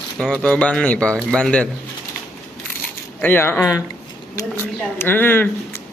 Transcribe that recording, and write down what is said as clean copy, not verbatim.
તો બાન નહીં ભાવે, બાંધે તો અહીંયા. હમ.